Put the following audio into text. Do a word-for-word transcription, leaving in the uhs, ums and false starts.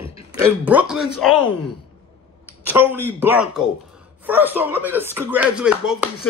And Brooklyn's own Tony Blanco. First off, let me just congratulate both these.